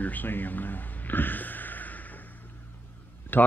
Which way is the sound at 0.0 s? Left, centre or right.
Left.